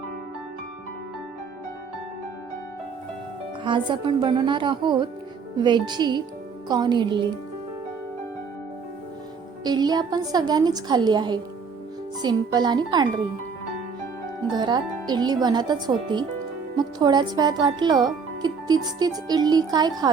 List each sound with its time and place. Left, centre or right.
3.6 s speech: centre
9.6 s speech: centre
14.5 s speech: centre